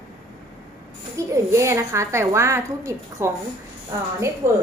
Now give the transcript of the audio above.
ธุรกิจอื่นแย่นะคะ แต่ว่าธุรกิจของ network